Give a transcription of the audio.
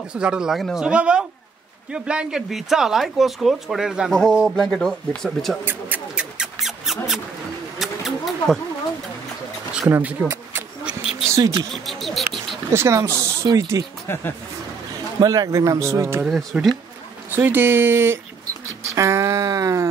यसो जाडो त लागेन। शुभ बाउ, त्यो ब्ल्याङ्केट भिज्छ होला है, कसको छोडेर जानु। ओहो ब्ल्याङ्केट हो, भिज्छ भिज्छ। यसको नाम चाहिँ के हो? स्विटी। यसको नाम स्विटी, मैले राखिदिएको नाम स्विटी। अरे स्विटी स्विटी।